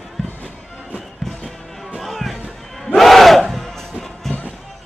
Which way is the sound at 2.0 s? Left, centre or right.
Centre.